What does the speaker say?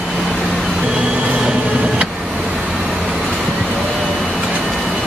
(no speech)